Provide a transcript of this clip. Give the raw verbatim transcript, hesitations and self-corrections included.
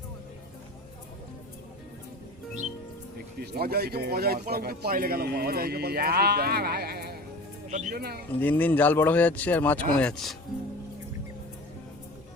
দিন দিন জাল বড় হয়ে যাচ্ছে আর মাছ কমে যাচ্ছে।